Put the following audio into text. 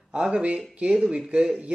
ஆகவே கேதுவிற்கு